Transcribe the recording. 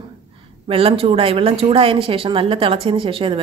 വെള്ളം ചൂടായതിന് ശേഷം നല്ല തിളച്ചതിന് ശേഷം ഇത്.